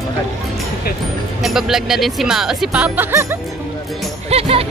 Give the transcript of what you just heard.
Nagbablog na din si Papa.